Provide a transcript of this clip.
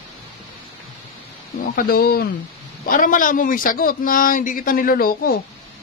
Kumuha ka doon. Para malaman mo yung sagot na hindi kita niloloko.